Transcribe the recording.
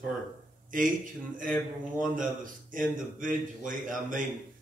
For each and every one of us individually, I mean,